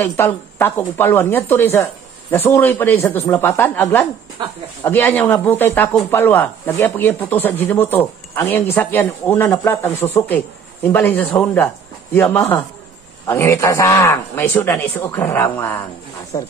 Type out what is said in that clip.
Takong palwan ngadto rin sa nasuroy pa din sa tos malapatan aglan. Agian niya mga butay takong palwa. Nagya pag iya puto sa Ajinomoto. Ang iyang gisakyan una na plat ang Suzuki. Imbalhin sa Honda, Yamaha. Ang iritasang may sudan isu karamang. Asar.